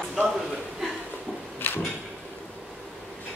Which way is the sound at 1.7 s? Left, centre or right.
Left.